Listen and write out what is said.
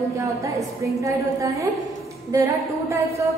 क्या होता है? स्प्रिंग टाइड होता है। There are two types of